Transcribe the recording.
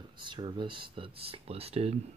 service that's listed.